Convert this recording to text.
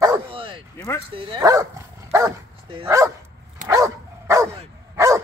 Good. Stay there. Stay there. Good.